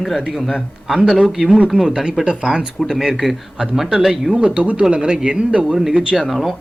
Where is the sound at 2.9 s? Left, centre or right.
Centre.